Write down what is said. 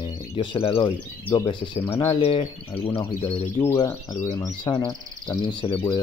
Yo se la doy 2 veces semanales, alguna hojita de lechuga, algo de manzana. También se le puede